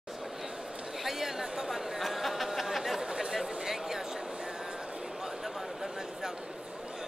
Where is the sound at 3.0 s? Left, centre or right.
Right.